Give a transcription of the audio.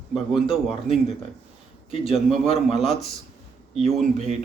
भगवंत वॉर्निंग देत आहेत की जन्मभर मलाच येऊन भेट.